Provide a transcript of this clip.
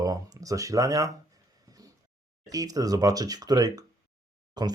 zasilania i wtedy zobaczyć, w której